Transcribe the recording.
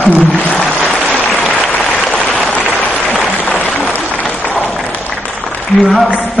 You have.